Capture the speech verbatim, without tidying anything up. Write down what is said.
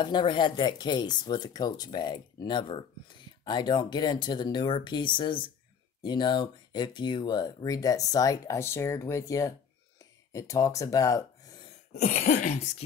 I've never had that case with a Coach bag. Never. I don't get into the newer pieces. You know, if you uh, read that site I shared with you, it talks about, excuse